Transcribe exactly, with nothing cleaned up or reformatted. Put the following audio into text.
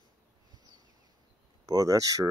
Boy, that's sure.